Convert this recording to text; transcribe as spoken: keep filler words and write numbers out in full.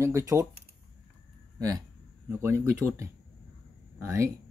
Những cái chốt này, nó có những cái chốt này. Đấy.